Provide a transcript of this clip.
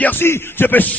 Jersey, Dieu peut.